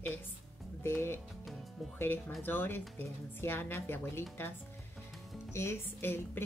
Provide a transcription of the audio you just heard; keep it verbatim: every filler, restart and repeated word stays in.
Es de eh, mujeres mayores, de ancianas, de abuelitas. Es el